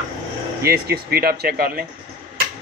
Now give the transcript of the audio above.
ये इसकी स्पीड आप चेक कर लें।